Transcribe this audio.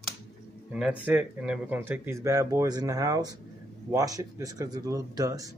And that's it. And then we're going to take these bad boys in the house, wash it just because of the little dust.